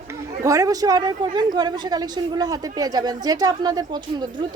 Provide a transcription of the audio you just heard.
ঘরে বসে অর্ডার করবেন, ঘরে বসে কালেকশনগুলো হাতে পেয়ে যাবেন। যেটা আপনাদের পছন্দ দ্রুত।